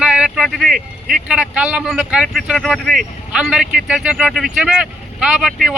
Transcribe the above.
అయినటువంటిది ఇక్కడ కళ్ళ ముందు కనిపిస్తున్నటువంటిది అందరికీ తెలిసినటువంటి విషయమే. కాబట్టి.